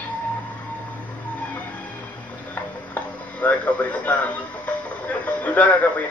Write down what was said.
دا قبرستان، دا قبرستان.